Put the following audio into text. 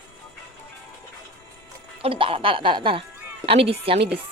ওরে দাঁড়া দাঁড়া দাঁড়া দাঁড়া, আমি দিচ্ছি, আমি দিচ্ছি।